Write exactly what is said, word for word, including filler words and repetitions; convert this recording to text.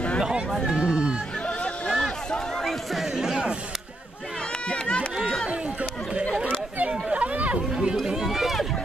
No,